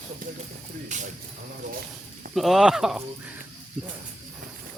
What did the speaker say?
সব জায়গাতে ফ্রি ভাই, আনারস। ও।